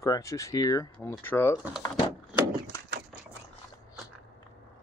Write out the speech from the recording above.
Scratches here on the truck.